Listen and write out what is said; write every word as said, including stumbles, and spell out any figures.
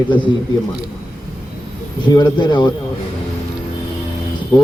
C P M ആണ്. പക്ഷെ ഇവിടുത്തെ ഒരു അവസ്ഥ.